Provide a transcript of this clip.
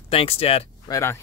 Thanks, Dad. Right on.